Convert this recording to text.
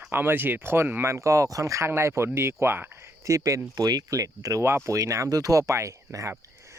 เอามาฉีดพ่นมันก็ค่อนข้างได้ผลดีกว่าที่เป็นปุ๋ยเกล็ดหรือว่าปุ๋ยน้ำทั่วๆไปนะครับ